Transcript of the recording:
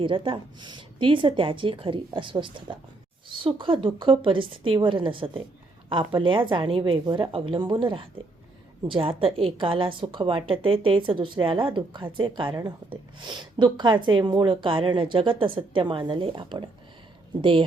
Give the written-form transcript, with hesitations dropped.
स्थिरता तीच त्याची खरी अस्वस्थता. सुख दुःख परिस्थितीवर नसते, आपल्या जाणीवेवर अवलंबून राहते. ज्यात एकाला सुख वाटते तेच दुसऱ्याला दुःखाचे कारण होते. दुःखाचे मूळ कारण जगत सत्य मानले आपण. देह.